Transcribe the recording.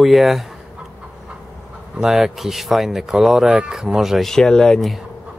Na jakiś fajny kolorek, może zieleń.